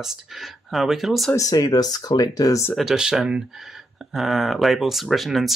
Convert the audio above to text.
We can also see this collector's edition labels written in